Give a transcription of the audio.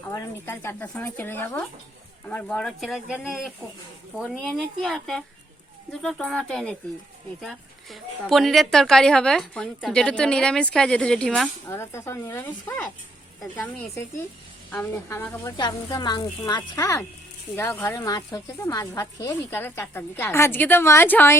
আবার আমি বিকাল 4টার সময় চলে যাব। আমার বড় ছেলের জন্য এই পনির এনেছি আর একটা দুটো টমেটো এনেছি। এটা পনিরের তরকারি হবে। পনির তরকারি যেটা তো হবে। নিরামিষ খায় জেঠু জেঠিমা। ওরা তো সব নিরামিষ খায়। তাতে আমি এসেছি, আপনি আমাকে বলছে আপনি তো মাংস মাছ খান, যাও ঘরে মাছ হচ্ছে তো মাছ ভাত খেয়ে বিকালে 4টার দিকে আসবেন। আজকে তো মাছ হয়।